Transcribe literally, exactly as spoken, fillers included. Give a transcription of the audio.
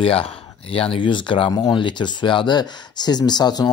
Yəni yüz qramı on litr suyadır. Siz misal üçün